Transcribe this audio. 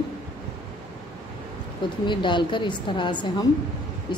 कोथिमीर डालकर इस तरह से हम।